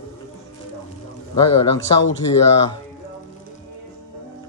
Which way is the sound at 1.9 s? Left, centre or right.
Centre.